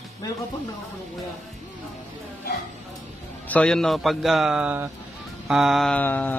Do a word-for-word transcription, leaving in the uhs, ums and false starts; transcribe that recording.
Meron ka pang nakakulong, kuya. So yun no, pag ah, ah,